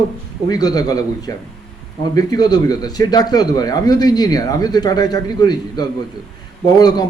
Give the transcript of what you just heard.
অভিজ্ঞতার কথা বলছি আমি, আমার ব্যক্তিগত অভিজ্ঞতা। সে ডাক্তার হতে পারে, আমিও তো ইঞ্জিনিয়ার, আমিও তো টাটায় চাকরি করেছি 10 বছর, বড় বড়।